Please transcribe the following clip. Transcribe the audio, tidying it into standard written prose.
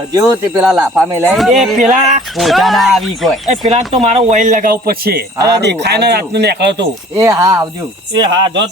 જો તે પેલા લાફા મેલાય. એ પેલા પોતાના આવી કોઈ. એ પેલા તો મારો ઓઇલ લગાવવું પડશે હવે. દેખાય ને હારું, આવજો. રાતનું નીકળતો. એ હા, આવજો. એ હા, જો.